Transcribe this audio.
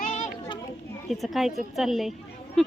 तिचं खायचं चाललंय.